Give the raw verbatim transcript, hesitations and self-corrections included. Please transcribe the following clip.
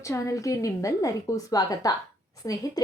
ಚಾನೆಲ್ಗೆ ನಿಮ್ಮೆಲ್ಲರಿಗೂ ಸ್ವಾಗತ ಸ್ನೇಹಿತರೆ.